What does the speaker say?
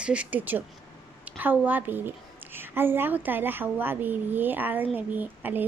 സൃഷ്ടിച്ചു. ഹവ്വാ ബീവി. അല്ലാഹു തആല ഹവ്വാ ബീവിയെ ആദം നബി അലൈഹി.